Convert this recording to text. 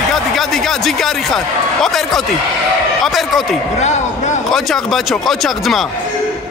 გადი, გადი, გადი, ჯიგარი ხარ. აპერკოტი. აპერკოტი. ბრავო, ბრავო. ყოჩაღ ბაჩო, ყოჩაღ ძმა.